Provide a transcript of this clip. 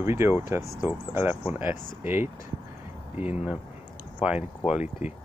Video test of Elephone S8 in fine quality.